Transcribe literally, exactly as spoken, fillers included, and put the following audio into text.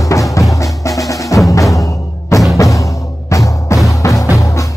(no speech)